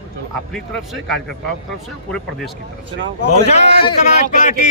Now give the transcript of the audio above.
अपनी तरफ से, कार्यकर्ताओं की तरफ से, पूरे प्रदेश की तरफ से। बहुजन समाज पार्टी।